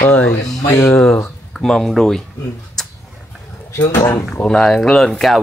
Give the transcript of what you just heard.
Ơi, mông đùi. Con này lên cao.